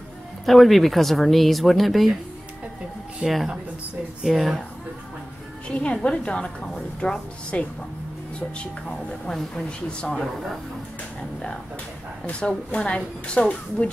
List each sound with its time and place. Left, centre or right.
0.5 s speech: centre
3.3 s speech: centre
5.7 s a woman's voice: left
9.7 s speech: left
12.3 s speech: centre